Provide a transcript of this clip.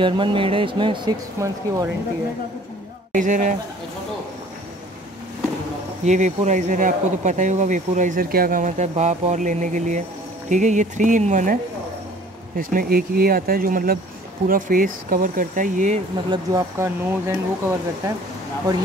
German made है, इसमें 6 months की वारंटी है। है ये वेपोराइज़र है, आपको तो पता ही होगा वेपोराइज़र क्या काम आता है, भाप और लेने के लिए, ठीक है। ये 3 in 1 है, इसमें एक ये आता है जो मतलब पूरा फेस कवर करता है, ये मतलब जो आपका नोज़ एंड वो कवर करता है, और।